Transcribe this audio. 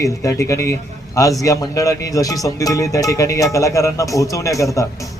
त्या ठिकाणी आज या मंडळांनी जशी संधी दिली, त्या ठिकाणी या कलाकारांना पोहोचवण्याकरता.